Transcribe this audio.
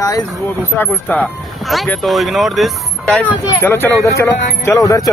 Guys वो दूसरा कुछ था। ओके तो ignore this guys. चलो चलो उधर चलो, चलो उधर चलो।